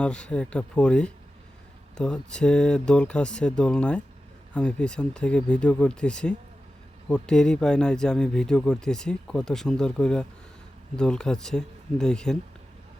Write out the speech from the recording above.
আর একটা পরি তো হচ্ছে দোল খাচ্ছে দোলনায়। আমি পিছন থেকে ভিডিও করতেছি, ও টেরই পায় নাই যে আমি ভিডিও করতেছি। কত সুন্দর করে দোল খাচ্ছে দেখেন।